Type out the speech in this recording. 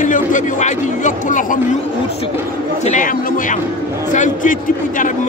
Léewtoo bi waa ji yokk loxoom yu wut si ko ci lay am la muy am saa yu kii tibb dara.